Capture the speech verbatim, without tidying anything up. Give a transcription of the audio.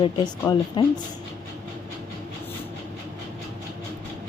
పెట్టేసుకోవాలి ఫ్రెండ్స్.